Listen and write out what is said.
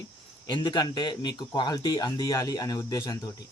ఎందుకంటే మీకు క్వాలిటీ అందియాలి అనే ఉద్దేశంతో.